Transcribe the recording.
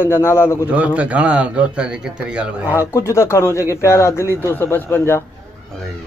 جا نالا ته ڪجهه دوست گهڻا، دوستن جي ڪيتري ڳالهه ٻڌايان. ها، ڪجهه ته کڻو جيڪي پيارا دلي دوست بچپن جا.